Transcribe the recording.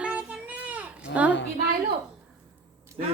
ฮะ กี่ใบลูก